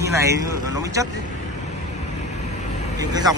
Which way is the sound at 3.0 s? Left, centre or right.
Centre.